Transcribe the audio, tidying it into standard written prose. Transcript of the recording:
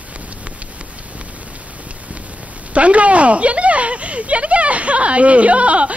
தங்கம். என்னங்க என்னங்க? ஐயோ.